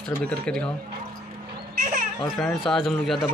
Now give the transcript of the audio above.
तरफ भी करके दिखाऊं। और फ्रेंड्स आज हम लोग ज़्यादा।